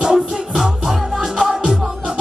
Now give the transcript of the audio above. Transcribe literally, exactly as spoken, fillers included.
Six.